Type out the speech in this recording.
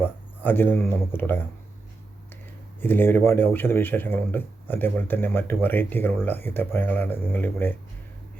അതിൽ നിന്ന് നമുക്ക് തുടങ്ങാം. ഇതിലെ ഒരുപാട് ഔഷധ വിശേഷങ്ങളുണ്ട്. അതേപോലെ തന്നെ മറ്റു വെറൈറ്റികളുള്ള ഈത്തപ്പഴങ്ങളാണ് നിങ്ങളിവിടെ.